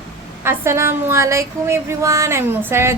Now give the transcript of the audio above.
আসসালামু আলাইকুম এভরিওয়ান, আমি মোসারাত।